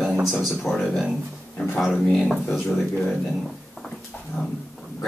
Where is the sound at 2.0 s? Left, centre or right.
Centre.